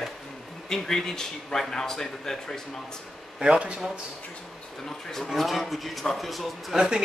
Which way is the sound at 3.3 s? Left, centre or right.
Centre.